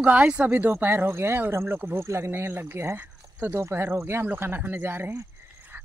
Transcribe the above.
Guys अभी दोपहर हो गया है और हम लोग को भूख लगने लग गया है, तो दोपहर हो गया, हम लोग खाना खाने जा रहे हैं।